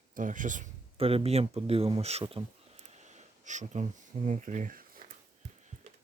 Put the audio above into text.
Так, зараз переб'ємо, подивимось, що там. Що там внутрі.